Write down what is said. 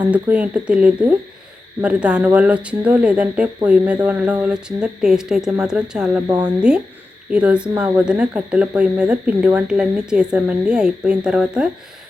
అందుకు ఏంటో తెలియదు, మరి దానివల్ల వచ్చిందో లేదంటే పొయ్యి మీద వండడం వల్ల వచ్చిందో, టేస్ట్ అయితే మాత్రం చాలా బాగుంది. ఈరోజు మా వదిన కట్టెల పొయ్యి మీద పిండి వంటలన్నీ చేసామండి. అయిపోయిన తర్వాత.